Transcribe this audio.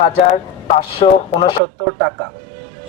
569 টাকা।